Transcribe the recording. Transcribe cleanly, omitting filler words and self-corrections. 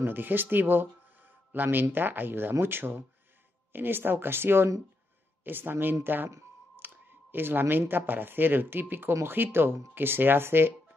Digestivo, la menta ayuda mucho. En esta ocasión, esta menta es la menta para hacer el típico mojito que se hace.